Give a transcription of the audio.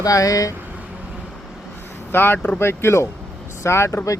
आहे 60 रुपये किलो, 60 रुपये.